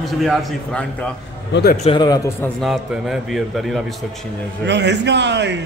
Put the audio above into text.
Může vyjádřit Franka. No to je přehrada, to snad znáte, ne? Tady na Vysočině, že? No neznaj.